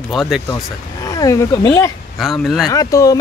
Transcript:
बहुत देखता हूँ सर। मेरे को मिलना है? हाँ मिलना है। हाँ तो।